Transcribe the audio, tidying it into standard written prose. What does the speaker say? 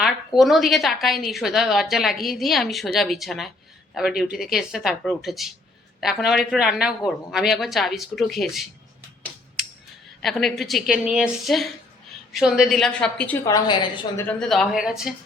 আর কোনো দিকে তাকাইনি, সোজা দরজা লাগিয়ে দিয়ে আমি সোজা বিছানায়। তারপর ডিউটি থেকে এসছে, তারপর উঠেছি। এখন আবার একটু রান্নাও করবো। আমি একবার চা বিস্কুটও খেয়েছি। এখন একটু চিকেন নিয়ে এসছে, সন্ধে দিলাম, সব কিছুই করা হয়ে গেছে, সন্ধে টন্ধে দেওয়া হয়ে গেছে।